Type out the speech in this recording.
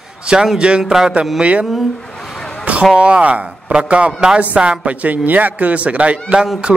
ចឹងយើងត្រូវតែមានធម៌ប្រកបដោយសម្បជញ្ញៈ គឺសេចក្តីដឹងខ្លួន។